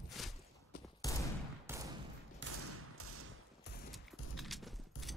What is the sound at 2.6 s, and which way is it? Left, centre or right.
Thump, right.